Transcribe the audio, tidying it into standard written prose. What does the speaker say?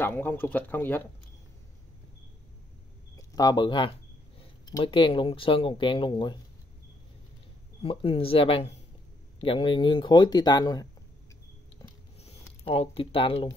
Rộng không sụt sịt không gì hết. To bự ha. Mới keng luôn, sơn còn keng luôn rồi. Made in Japan. Gọng này nguyên khối titan luôn. All titan luôn.